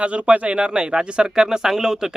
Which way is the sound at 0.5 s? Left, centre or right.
Right.